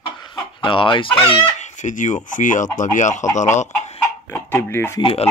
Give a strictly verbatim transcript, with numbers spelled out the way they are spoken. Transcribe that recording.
لو عايز أي فيديو في الطبيعة الخضراء اكتب لي في.